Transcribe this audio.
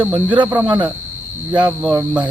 मंदिराप्रमाणे या.